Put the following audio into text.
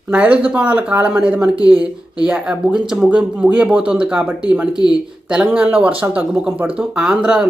నైరుతి ఋతుపవనాల కాలం అనేది మనకి ముగియబోతుంది కాబట్టి మనకి తెలంగాణలో వర్షాలు తగ్గుముఖం పడుతూ ఆంధ్ర